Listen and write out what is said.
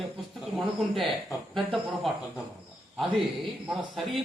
పుస్తకం అనుకుంటే పెద్ద పొరపాటు. అది మన శరీర.